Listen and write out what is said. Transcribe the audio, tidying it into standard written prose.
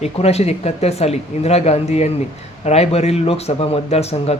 1971 साली इंदिरा गांधी यांनी रायबरेली लोकसभा मतदारसंघातून.